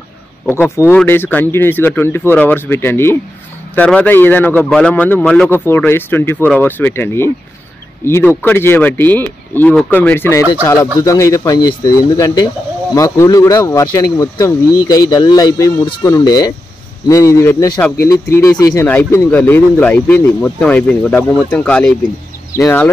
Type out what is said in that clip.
ఒక 4 డేస్ కంటిన్యూస్గా 24 అవర్స్ పెట్టండి. తర్వాత ఏదైనా ఒక బలం మందు మళ్ళీ ఒక 4 డేస్ 24 అవర్స్ పెట్టండి. ఇది ఒక్కటి చేయబట్టి ఈ ఒక్క మెడిసిన్ అయితే చాలా అద్భుతంగా అయితే పనిచేస్తుంది. ఎందుకంటే మా కోళ్ళు కూడా వర్షానికి మొత్తం వీక్ అయ్యి డల్ అయిపోయి ముడుచుకొని ఉండే. నేను ఇది వెటనరీ షాప్కి వెళ్ళి 3 డేస్ వేసాను, అయిపోయింది, ఇంకా లేదు ఇందులో, అయిపోయింది, మొత్తం అయిపోయింది, డబ్బు మొత్తం ఖాళీ అయిపోయింది. నేను ఆల్రెడీ.